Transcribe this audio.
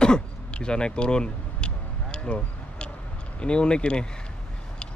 Bisa naik turun. Loh. Ini unik ini.